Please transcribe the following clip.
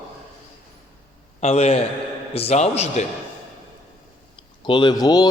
Але завжди, коли ворог